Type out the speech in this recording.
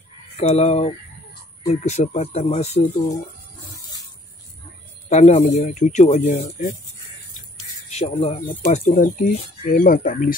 Kalau berkesempatan masa tu, tanam aja, cucuk aja eh. InsyaAllah lepas tu nanti memang tak beli.